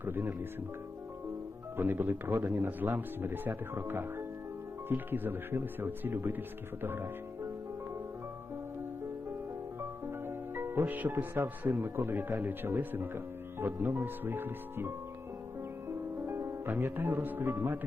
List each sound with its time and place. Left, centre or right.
0.0 s speech: right
1.7 s speech: right
9.8 s music: right
11.8 s speech: right
15.9 s music: right